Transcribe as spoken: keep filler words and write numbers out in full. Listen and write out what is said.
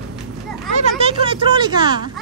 Ivan, take on a trolley ka.